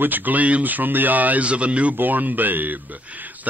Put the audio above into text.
Which gleams from the eyes of a newborn babe.